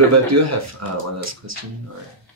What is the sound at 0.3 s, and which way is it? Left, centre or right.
Speech, right.